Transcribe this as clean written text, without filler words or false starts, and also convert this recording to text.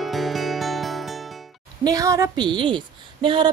Nehara Peiris.